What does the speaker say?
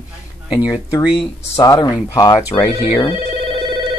And your three soldering pods right here.